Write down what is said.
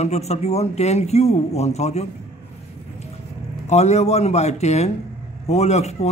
131, 10 cube 1000, 11 by 10 whole exponent.